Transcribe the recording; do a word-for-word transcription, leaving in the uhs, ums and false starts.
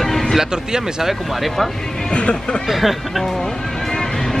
La tortilla me sabe como arepa. No.